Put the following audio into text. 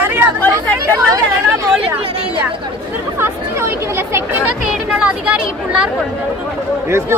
ഒരു സെക്കൻഡോ തേർഡോ പോലും കിട്ടിയില്ല. ഇവർക്ക് ഫസ്റ്റ് ചോദിക്കുന്നില്ല, സെക്കൻഡോ തേർഡിനുള്ള അധികാരം ഈ പിള്ളേർക്കുണ്ട്.